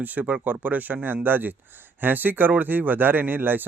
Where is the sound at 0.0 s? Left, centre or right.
Right.